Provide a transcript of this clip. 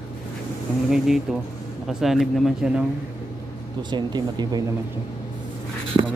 Ang lagay dito, nakasanib naman siya ng 2 cm, matibay naman siya.